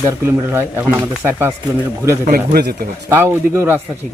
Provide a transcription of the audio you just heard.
1.5 kilometre হয়, এখন আমাদের 4-5 কিলোমিটার ঘুরে যেতে মানে ঘুরে যেতে হচ্ছে। তাও ওইদিকেও রাস্তা ঠিক।